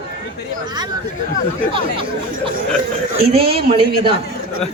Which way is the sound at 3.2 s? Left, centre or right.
Right.